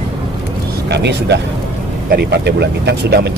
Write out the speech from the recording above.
Kami sudah dari Partai Bulan Bintang sudah.